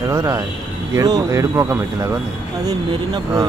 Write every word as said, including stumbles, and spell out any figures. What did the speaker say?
ఎవరా ఏడుపు ఏడుపు ముఖం పెట్టింది అగోంది. అదే మెరీనా బ్రో.